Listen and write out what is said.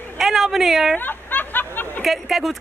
En abonneer. Kijk hoe het